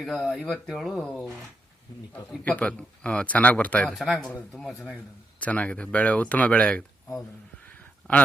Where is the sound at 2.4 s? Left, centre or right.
Centre.